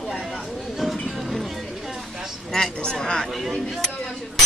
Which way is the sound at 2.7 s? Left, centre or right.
Left.